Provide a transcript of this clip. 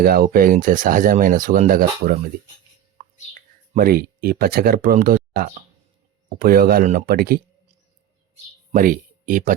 ఉపయోగించే సహజమైన సుగంధ కర్పూరం ఇది. మరి ఈ పచ్చకర్పూరంతో ఉపయోగాలు ఉన్నప్పటికీ మరి ఈ